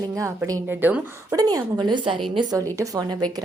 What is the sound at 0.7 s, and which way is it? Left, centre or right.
Speech, right.